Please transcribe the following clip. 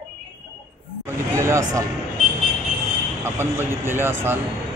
आपण बघितलेले असाल.